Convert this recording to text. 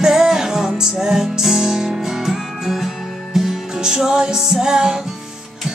Be haunted. Control yourself.